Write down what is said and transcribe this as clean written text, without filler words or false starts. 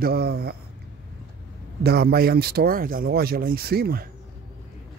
Da Miami Store, da loja lá em cima.